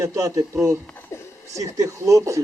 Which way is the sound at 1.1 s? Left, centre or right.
Left.